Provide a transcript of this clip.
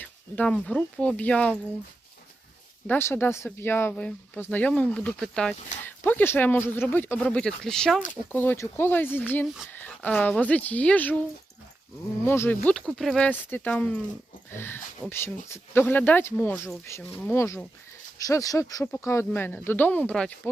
Дам в групу об'яву. Даша дасть об'яви, по знайомим буду питати. Поки що я можу зробити, обробити від кліща, уколоть укол азідін, возити їжу, можу і будку привезти там. В общем, доглядати можу, в общем, можу. Що поки від мене? Додому брати.